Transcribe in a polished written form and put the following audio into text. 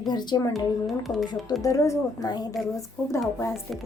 घरचे मंडळी मिळून करू शकतो. दररोज होत नाही, दररोज खूप धावपळ असते.